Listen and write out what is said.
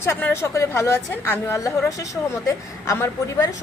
আপনারা সকলে ভালো আছেন। আমিও আল্লাহর অশেষ রহমতে আমার পরিবারের।